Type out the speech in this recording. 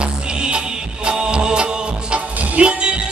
Hijos. Y en el